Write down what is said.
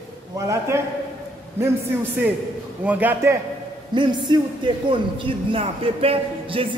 Wa latè, menm si w se wangatè, menm si w te konn kidnape pè, Jezi.